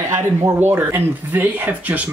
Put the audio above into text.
I added more water and they have just